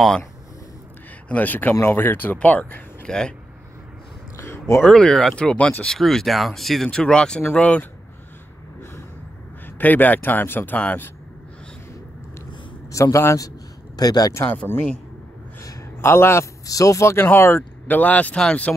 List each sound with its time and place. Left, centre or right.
1.3 s speech: left
4.7 s speech: centre
9.8 s speech: left
12.9 s speech: left
13.9 s speech: left
14.7 s speech: left
16.0 s a man's voice: left
16.6 s speech: left; by 18.8 s centre